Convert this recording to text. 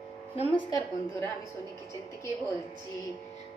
নমস্কার বন্ধুরা, আমি সোনি কিচেন থেকে বলছি।